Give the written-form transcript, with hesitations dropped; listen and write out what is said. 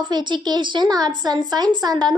Of Education, Arts and Science and